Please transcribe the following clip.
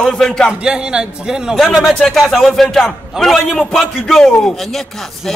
Wɔmfa ntwam. Deɛ he na Dɛm na mɛkyerɛ cars a wɔmfa ntwam. Me na ɔnye mu pɔnki dwo. Ɛnyɛ cars.